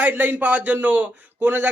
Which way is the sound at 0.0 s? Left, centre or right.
Right.